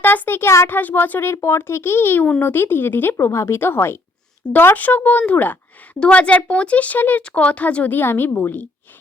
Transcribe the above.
27 থেকে 28 বছরের পর থেকেই এই উন্নতি ধীরে ধীরে প্রভাবিত হয়। দর্শক বন্ধুরা, 2025 সালের কথা যদি আমি বলি,